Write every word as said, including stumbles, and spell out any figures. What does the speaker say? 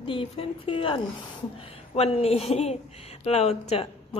ดีเพื่อนๆ วันนี้เราจะ